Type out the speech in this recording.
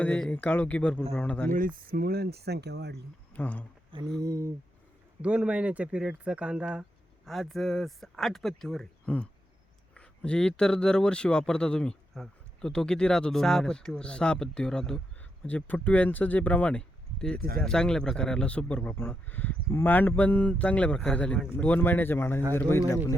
मध्ये काळोखी भरपूर प्रमाणात आली. मुळांची संख्या वाढली. हां हां आणि 2 महिन्याच्या पिरियडचा कांदा आज 8 पत्तीवर आहे. म्हणजे इतर दरवर्षी वापरता तुम्ही, हा. तर तो किती राहतो 2 महिन्यात? 6 पत्तीवर राहतो. 6 पत्तीवर राहतो. म्हणजे फुटव्यांचं जे प्रमाण आहे ते ते जास्त. चांगल्या प्रकारे आलं, सुपर प्रमाणात. मांड पण चांगल्या प्रकारे झाली. मांड पण. 2 महिन्याच्या मांडाने जर बघितलं आपण. 2 महिन्याच्या.